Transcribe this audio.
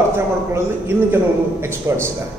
ಅರ್ಥ ಮಾಡ್ಕೊಳ್ಳೋದು ಇನ್ನು ಕೆಲವರು ಎಕ್ಸ್ಪರ್ಟ್ಸ್ ಇದ್ದಾರೆ.